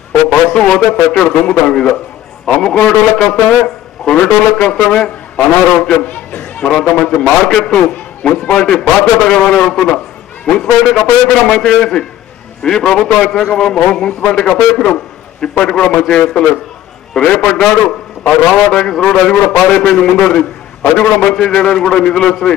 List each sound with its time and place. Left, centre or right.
0.5 s a man's voice: left
5.4 s a man's voice: left
6.7 s a man's voice: centre
20.8 s a man's voice: left
21.2 s a man's voice: centre